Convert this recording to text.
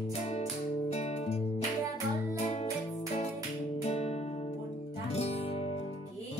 Wir wollen jetzt beginnen und das geht.